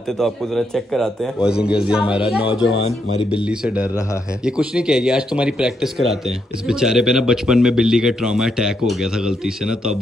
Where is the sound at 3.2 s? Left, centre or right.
Centre.